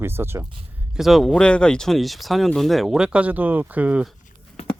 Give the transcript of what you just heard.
있었죠. 그래서 올해가 2024년도인데 올해까지도 그